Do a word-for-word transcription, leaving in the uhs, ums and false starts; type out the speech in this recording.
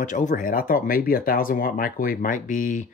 Much overhead. I thought maybe a thousand watt microwave might be